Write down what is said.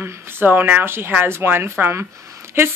So now she has one from his